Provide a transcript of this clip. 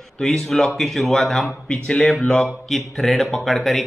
तो इस व्लॉग की शुरुआत हम पिछले व्लॉग की थ्रेड पकड़कर ही।